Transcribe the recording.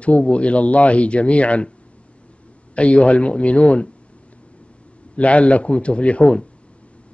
توبوا إلى الله جميعا أيها المؤمنون لعلكم تفلحون.